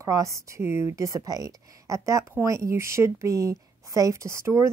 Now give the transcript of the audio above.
to dissipate. At that point, you should be safe to store.